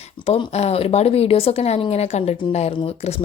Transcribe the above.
അപ്പം ഒരുപാട് വീഡിയോസൊക്കെ ഞാനിങ്ങനെ കണ്ടിട്ടുണ്ടായിരുന്നു. ക്രിസ്മസ്.